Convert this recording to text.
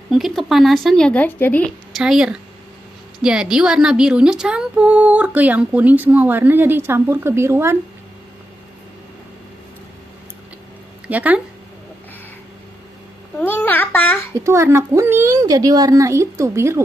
Mungkin kepanasan ya guys, jadi cair. Jadi warna birunya campur ke yang kuning, semua warna jadi campur ke biruan. Ya kan? Ini apa? Itu warna kuning, jadi warna itu biru.